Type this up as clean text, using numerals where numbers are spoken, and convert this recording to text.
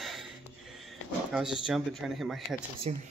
I was just jumping, trying to hit my head to the ceiling.